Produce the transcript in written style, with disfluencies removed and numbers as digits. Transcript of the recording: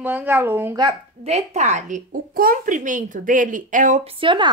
Manga longa. Detalhe, o comprimento dele é opcional.